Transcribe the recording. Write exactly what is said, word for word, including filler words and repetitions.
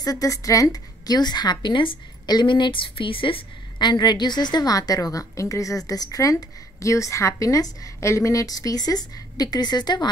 The strength, gives happiness, eliminates feces and reduces the Vataroga. Increases the strength, gives happiness, eliminates feces, decreases the Vata.